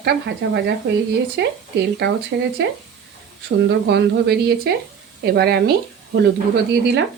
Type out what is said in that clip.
ভাজা ভাজা হয়ে গিয়েছে, তেলটাও ছেড়েছে, সুন্দর গন্ধ বেরিয়েছে। এবারে আমি হলুদ গুঁড়ো দিয়ে দিলাম।